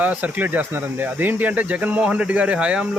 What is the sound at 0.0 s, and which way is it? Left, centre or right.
Speech, right.